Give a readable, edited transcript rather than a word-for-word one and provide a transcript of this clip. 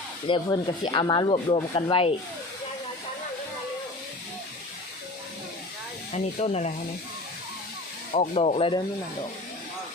เดี๋ยวเพิ่นก็สิเอามารวบรวมกันไว้ อันนี้ต้นอะไรคะเนี่ย ออกดอกแล้วเด้อ นี่นะดอก